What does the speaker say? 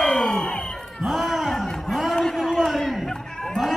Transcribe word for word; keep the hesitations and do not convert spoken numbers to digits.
Ah, baru keluar ini.